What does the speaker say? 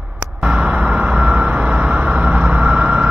(no speech)